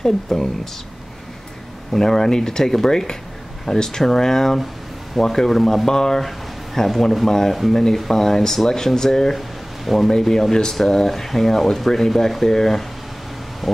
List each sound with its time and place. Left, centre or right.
0.0 s speech: left
1.9 s speech: centre
9.8 s speech: centre